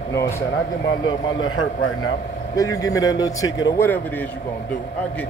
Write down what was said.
You know what I'm saying? I get my little hurt right now. Yeah, you can give me that little ticket or whatever it is you're gonna do. I get